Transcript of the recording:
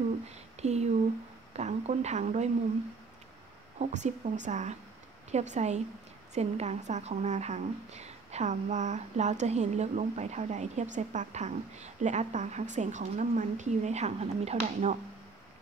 ທີ່ຢູ່ກາງກົ້ນຖັງດ້ວຍມຸມ 60 ອົງສາ ທຽບໃສ່ເສັ້ນກາງສາກຂອງໜ້າຖັງ. ຖາມວ່າລາວຈະເຫັນເລິກລົງໄປເທົ່າໃດທຽບໃສ່ປາກຖັງ ແລະ ອັດຕາຫັກແສງຂອງນ້ຳມັນທີ່ຢູ່ໃນຖັງຫັ້ນນະມີເທົ່າໃດເນາະ.